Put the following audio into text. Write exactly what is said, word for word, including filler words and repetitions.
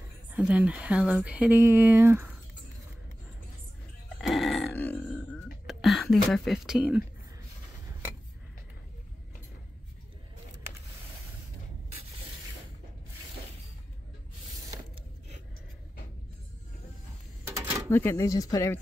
And then Hello Kitty. And uh, these are fifteen. Look at, they just put everything.